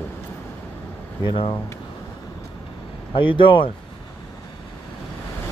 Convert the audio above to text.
You know? How you doing?